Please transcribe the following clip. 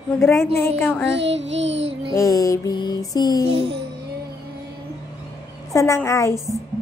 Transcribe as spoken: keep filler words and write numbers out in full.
Mag-write na ikaw ah. A, B, C. Saan ang eyes?